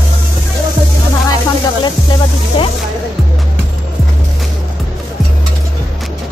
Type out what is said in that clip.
ওনারা এখন chocolate flavour দিচ্ছে।